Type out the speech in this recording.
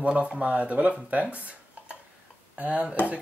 One of my development tanks, and as you